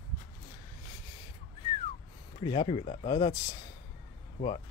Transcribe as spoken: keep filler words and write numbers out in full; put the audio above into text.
Pretty happy with that though. That's what,